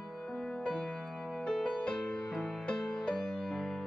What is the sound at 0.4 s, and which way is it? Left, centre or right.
Music, centre.